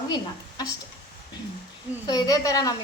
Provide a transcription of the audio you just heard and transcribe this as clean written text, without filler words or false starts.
Win ಅಷ್ಟೆ. So ಇದೇ ಥರ ನಮ್ಮ.